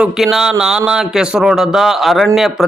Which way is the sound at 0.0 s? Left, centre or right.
Centre.